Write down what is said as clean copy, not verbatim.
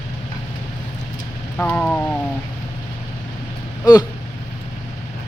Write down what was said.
อ๋อ เออ